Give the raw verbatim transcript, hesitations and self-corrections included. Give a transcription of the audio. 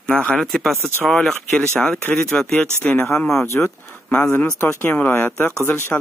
Narxini tepasida chiroyli qilib kelishadi. Kredit va перечисление ham mavjud. Manzilimiz Toshkent viloyati, Qizil.